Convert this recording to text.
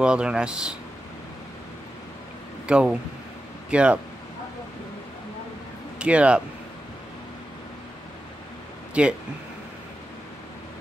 Wilderness. Go. Get up. Get up. Get.